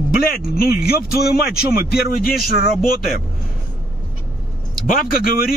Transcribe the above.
Блядь, ну ёб твою мать, что мы первый день что ли работаем? Бабка говорит.